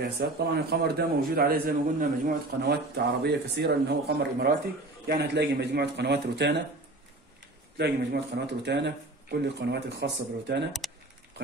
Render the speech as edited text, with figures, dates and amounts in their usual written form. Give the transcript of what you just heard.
سات. طبعا القمر ده موجود عليه زي ما قلنا مجموعة قنوات عربية كثيرة، لأن هو قمر إماراتي. يعني هتلاقي مجموعة قنوات روتانا، تلاقي مجموعة قنوات روتانا، كل القنوات الخاصة بروتانا.